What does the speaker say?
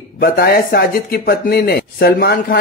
बताया साजिद की पत्नी ने। सलमान खान।